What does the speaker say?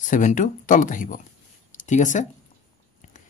7টো তলত আহিব। ঠিক আছে।